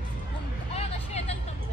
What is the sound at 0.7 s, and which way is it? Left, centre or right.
Hubbub, centre.